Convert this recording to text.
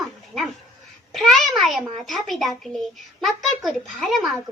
വന്ദനം. പ്രായമായ മാതാപിതാക്കളെ മക്കൾക്കൊരു ഭാരമാകും.